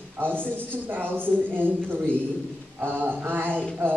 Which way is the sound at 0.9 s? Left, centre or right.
Right.